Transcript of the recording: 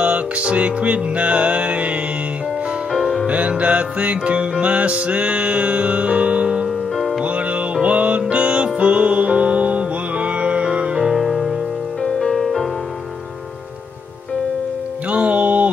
Sacred night, and I think to myself, what a wonderful world. Oh,